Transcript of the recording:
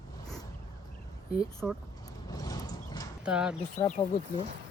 हे सोड. आता दुसरा फग उचलू.